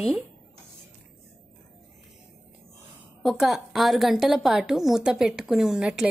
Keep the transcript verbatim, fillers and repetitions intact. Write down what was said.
ఒక ఆరు గంటల పాటు మూత పెట్టుకుని ఉన్నట్లయితే.